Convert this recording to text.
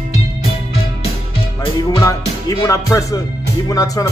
Like even when I press it, even when I turn the